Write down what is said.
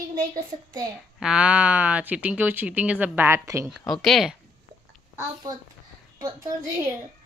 नहीं कर सकते। हाँ, चीटिंग क्यों? Cheating is a bad thing, okay? आप पता नहीं है।